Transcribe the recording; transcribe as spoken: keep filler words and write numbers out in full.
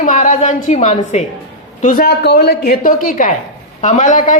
महाराजांची माणसे तुझा कौल घेतो की काय? आम्हाला काय?